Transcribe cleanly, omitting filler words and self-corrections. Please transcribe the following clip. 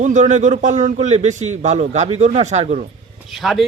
কোন ধরনের গরু পালন করলে বেশি ভালো, গাভী গরু না ষাঁড় গরু? ষাঁড়।